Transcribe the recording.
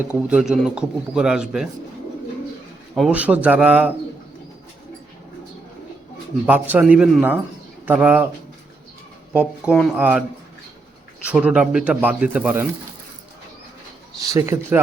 কবুতরের জন্য খুব উপকার আসবে। অবশ্য যারা বাচ্চা নেবেন না তারা পপকর্ন আর ছোট ডাবলিটা বাদ দিতে পারেন। সেক্ষেত্রে।